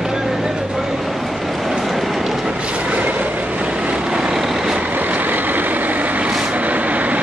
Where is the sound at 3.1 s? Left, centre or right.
Right.